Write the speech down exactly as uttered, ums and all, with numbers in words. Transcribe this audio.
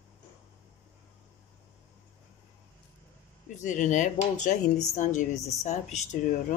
Üzerine bolca Hindistan cevizi serpiştiriyorum.